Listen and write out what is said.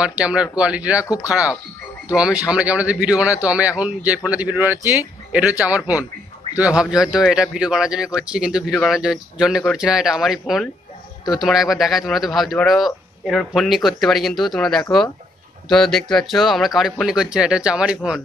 আমার ক্যামেরার কোয়ালিটিটা খুব খারাপ, তো আমি সামনে ক্যামেরাতে ভিডিও বানাই। তো আমি এখন যে ফোনটাতে ভিডিও বানাচ্ছি এটা হচ্ছে আমার ফোন। তো ভাবছি হয়তো এটা ভিডিও বানানোর জন্য করছি, কিন্তু ভিডিও বানানোর জন্য করছি না, এটা আমারই ফোন। তো তোমরা একবার দেখায়, তোমরা তো ভাবতে পারো এর ফোন নিয়ে করতে পারি, কিন্তু তোমরা দেখো, তোমরা দেখতে পাচ্ছ আমরা কারোর ফোন নিয়ে করছি না, এটা হচ্ছে আমারই ফোন।